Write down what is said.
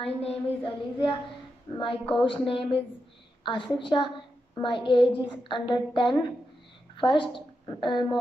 My name is Alizia. My coach name is Asif Shah. My age is under 10. First,